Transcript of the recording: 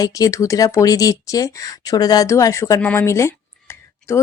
ভাইকে ধুতিটা পরিয়ে দিচ্ছে ছোট দাদু আর সুকান মামা মিলে। তো।